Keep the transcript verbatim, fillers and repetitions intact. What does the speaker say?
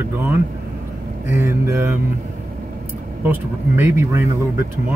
Gone, and um, supposed to maybe rain a little bit tomorrow.